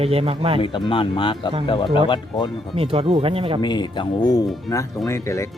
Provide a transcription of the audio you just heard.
อะแยะมากมาย มีตำนานมากับแต่ว่าประวัติคนครับ มีตัวรู้กันใช่ไหมครับ มีตังหูนะ ตรงนี้แต่เล็ก